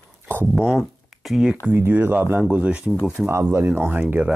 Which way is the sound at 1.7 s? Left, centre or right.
Right.